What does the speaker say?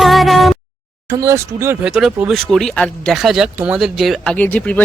প্রশান্তদার স্টুডিওর ভেতরে প্রবেশ করি আর দেখা যাক তোমাদের যে আগের যে।